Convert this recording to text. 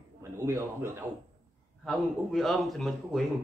Mình uống bia ôm không được đâu. Không, uống bia ôm thì mình có quyền.